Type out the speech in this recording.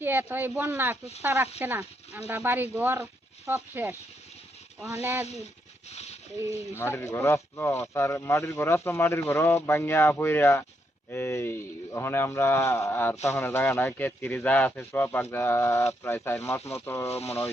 তো এই বন্যা কুস্তা রাখছে না, আমরা বাড়ি ঘর সব শেষ। ওখানে এই মাটির ঘর আসলো স্যার, মাটির ঘর আসলো, মাটির ঘর ভাঙ্গিয়া পইরা এই ওখানে আমরা আর তখন জায়গা নাই, কেতকিরি যা আছে সব প্রায় 4 মাস মতো মনে হয়।